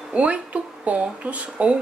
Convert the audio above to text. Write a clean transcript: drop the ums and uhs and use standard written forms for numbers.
8 pontos ou